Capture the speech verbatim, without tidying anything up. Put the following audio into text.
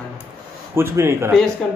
कुछ भी नहीं करा। पेश।